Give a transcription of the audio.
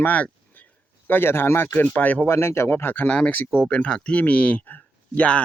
มาก ก็อย่าทานมากเกินไปเพราะว่าเนื่องจากว่าผักคะน้าเม็กซิโกเป็นผักที่มี ยา